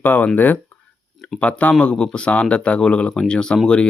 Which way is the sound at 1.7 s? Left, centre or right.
Left.